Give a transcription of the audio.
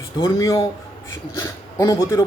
ধর্মীয় অনুভূতির।